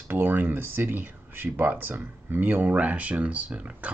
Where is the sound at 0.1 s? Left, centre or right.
Right.